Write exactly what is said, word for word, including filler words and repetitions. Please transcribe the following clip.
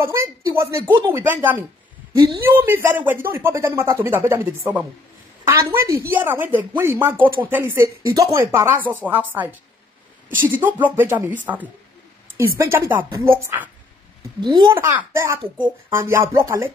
When he was in a good mood with Benjamin, he knew me very well. He don't report Benjamin matter to me that Benjamin dey disturb him. And when he hear and when the when the man got on tell him say he don't come embarrass us for outside. She did not block Benjamin instantly. It's Benjamin that blocked her. Warned her, tell her to go, and he had blocked her. Let